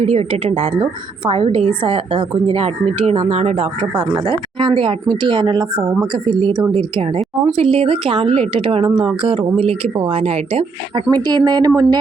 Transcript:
Video ഇട്ടിട്ടുണ്ടായിരുന്നു. 5 days കുഞ്ഞിനെ admit ചെയ്യണമെന്നാണ് ഡോക്ടർ പറഞ്ഞത്. ഞാൻ അഡ്മിറ്റ് ചെയ്യാനുള്ള ഫോമൊക്കെ ഫില്ല് ചെയ്തുകൊണ്ടിരിക്കുകയാണ്. ഫോം ഫില്ല് ചെയ്ത് ക്യാനിൽ ഇട്ടിട്ട് വേണം നമുക്ക് റൂമിലേക്ക് പോകാനായിട്ട്. അഡ്മിറ്റ് ചെയ്യുന്നതിന് മുന്നേ.